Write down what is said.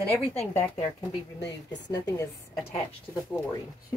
And everything back there can be removed. It's nothing is attached to the flooring.